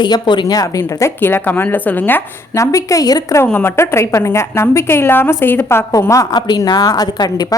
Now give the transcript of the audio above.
செய்ய போகிறீங்க அப்படின்றத கீழே கமெண்டில் சொல்லுங்கள். நம்பிக்கை இருக்கிறவங்க மட்டும் ட்ரை பண்ணுங்கள். நம்பிக்கை இல்லாமல் செய்து பார்ப்போமா அப்படின்னா அது கண்டிப்பாக.